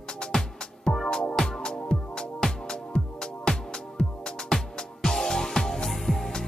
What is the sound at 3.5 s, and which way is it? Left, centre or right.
Music, left.